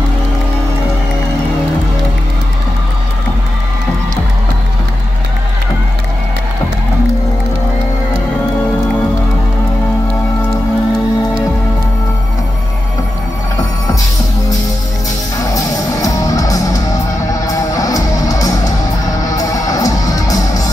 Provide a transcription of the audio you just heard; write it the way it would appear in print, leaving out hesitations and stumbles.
(no speech)